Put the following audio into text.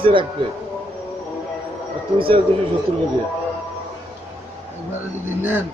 এক প্লেট, আর তুই চাই 270 করিয়া। একবারে যদি নেন।